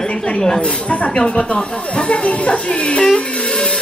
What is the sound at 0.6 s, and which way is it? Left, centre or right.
Speech, left.